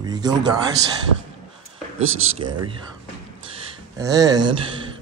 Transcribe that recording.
Here you go, guys. This is scary. And